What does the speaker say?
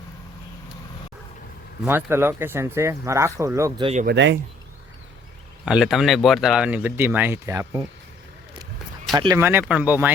મસ્ત લોકેશન છે. મારો આખો વ્લોગ જોજો બધાય, એટલે તમને બોર તળાવની બધી માહિતી આપું. એટલે મને પણ બહુ માહિતી.